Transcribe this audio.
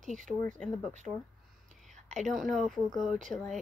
Antique stores and the bookstore. I don't know if we'll go to like